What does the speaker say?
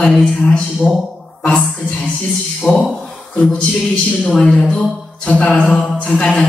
관리 잘 하시고 마스크 잘 쓰시고 그리고 집에 계시는 동안이라도 저 따라서 잠깐.